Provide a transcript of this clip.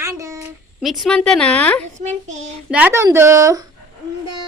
Mix ಮಂತನಾ? ದಾದ ಒಂದು.